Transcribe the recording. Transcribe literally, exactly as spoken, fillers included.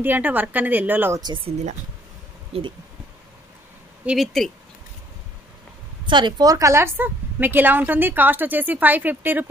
అంటే వర్క్ అనేది ఎల్లోలో వచ్చేసింది ఇలా. ఇది ఇవి three sorry four colours మీకు ఇలా ఉంటుంది. కాస్ట్ వచ్చేసి five fifty rupees.